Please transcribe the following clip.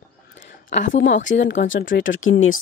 आफूमा oxygen concentrator किन्ने।